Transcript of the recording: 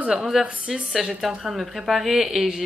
11h06, j'étais en train de me préparer et j'ai